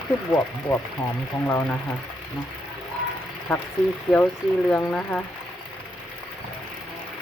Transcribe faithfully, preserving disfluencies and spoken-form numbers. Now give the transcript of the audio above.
คือบวบบวบหอมของเรานะคะเนาะ ผักสีเขียวสีเหลืองนะคะ